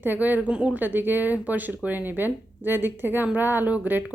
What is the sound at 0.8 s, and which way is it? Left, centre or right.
Speech, right.